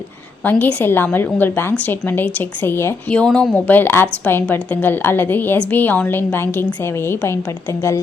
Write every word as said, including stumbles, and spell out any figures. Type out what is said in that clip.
வங்கி செல்லாமல் உங்கள் பேங்க் ஸ்டேட்மெண்ட்டை செக் செய்ய YONO mobile apps பயன்படுத்துங்கள் அல்லது SBI online banking சேவையை பயன்படுத்துங்கள்.